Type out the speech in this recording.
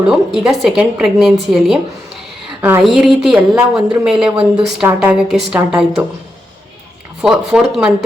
ಈಗ ಸೆಕೆಂಡ್ ಪ್ರೆಗ್ನೆನ್ಸಿಯಲ್ಲಿ ಈ ರೀತಿ ಎಲ್ಲ ಒಂದ್ರ ಮೇಲೆ ಒಂದು ಸ್ಟಾರ್ಟ್ ಆಗೋಕ್ಕೆ ಸ್ಟಾರ್ಟ್ ಆಯಿತು. Fourth month.